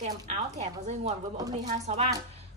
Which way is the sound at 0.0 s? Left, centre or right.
Centre.